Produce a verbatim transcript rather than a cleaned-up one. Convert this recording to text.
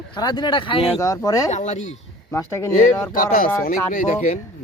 সারাদিন এটা খাই নিয়ে যাওয়ার পরে আল্লাহরি মাছটাকে নিয়ে যাওয়ার পর কাটা আছে আমরা কাটবো। অনেকগুলোই দেখেন।